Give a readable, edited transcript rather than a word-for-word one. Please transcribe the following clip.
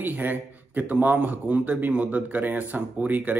है कि तमाम हुकूमतें भी मदद करें, पूरी करें।